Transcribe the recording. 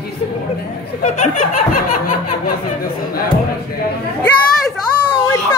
It wasn't this elaborate. Yes! Oh, it fell.